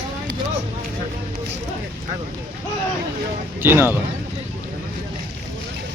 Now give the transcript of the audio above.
3000.